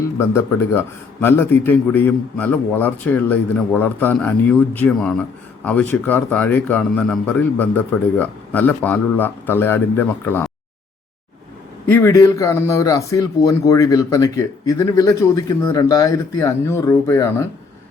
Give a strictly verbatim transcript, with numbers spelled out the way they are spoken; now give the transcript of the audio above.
ബന്ധപ്പെടുക. നല്ല തീറ്റയും കുടിയും നല്ല വളർച്ചയുള്ള ഇതിനെ വളർത്താൻ അനുയോജ്യമാണ്. ആവശ്യക്കാർ താഴെ കാണുന്ന നമ്പറിൽ ബന്ധപ്പെടുക. നല്ല പാലുള്ള തള്ളയാടിന്റെ മക്കളാണ്. ഈ വീഡിയോയിൽ കാണുന്ന ഒരു അസീൽ പൂവൻ കോഴി വിൽപ്പനയ്ക്ക്. ഇതിന് വില ചോദിക്കുന്നത് രണ്ടായിരത്തി അഞ്ഞൂറ് രൂപയാണ്.